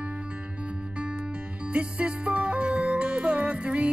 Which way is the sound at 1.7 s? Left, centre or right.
Right.